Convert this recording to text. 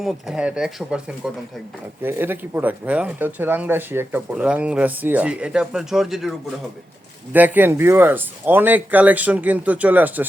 মধ্যে? হ্যাঁ, এটা 100% কটন থাকবে। ওকে, এটা কি প্রোডাক্ট ভাইয়া? এটা হচ্ছে রাংরাশি একটা প্রোডাক্ট। রাংরাসিয়া। জি, এটা আপনার জর্জেটের উপরে হবে। দেখেন ভিউয়ার্স, অনেক কালেকশন কিন্তু চলে আসছে।